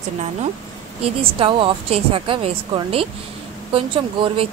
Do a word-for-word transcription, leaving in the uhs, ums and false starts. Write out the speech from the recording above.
ఇది stove off చేశాక వేసుకోండి. కొంచెం గోరువెచ్చ.